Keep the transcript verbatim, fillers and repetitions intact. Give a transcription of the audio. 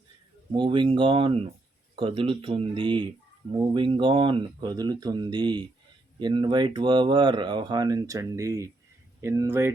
Moving on కదులుతుంది. Moving on కదులుతుంది. Invite over ఆహ్వానించండి. Invite.